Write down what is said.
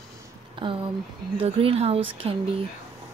The greenhouse can be